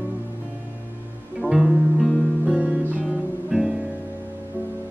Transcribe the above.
(no speech)